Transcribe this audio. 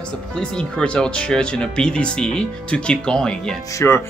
So please encourage our church in a BDC to keep going. Yeah. Sure.